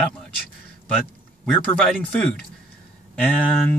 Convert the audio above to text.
That much. But we're providing food. And